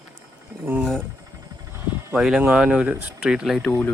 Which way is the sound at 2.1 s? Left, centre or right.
Centre.